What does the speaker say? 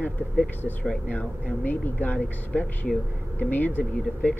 Have to fix this right now, and maybe God expects you, demands of you to fix.